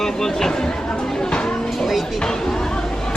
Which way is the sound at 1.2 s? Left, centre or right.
Left.